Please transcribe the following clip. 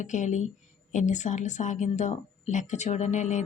కేలి ఎన్నిసార్లు సాగిందో లెక్క చూడనే లేదు.